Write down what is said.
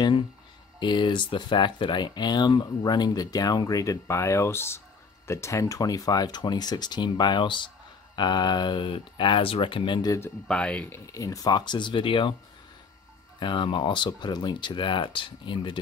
Is the fact that I am running the downgraded BIOS, the 10/25/2016 BIOS, as recommended by in Fox's video. I'll also put a link to that in the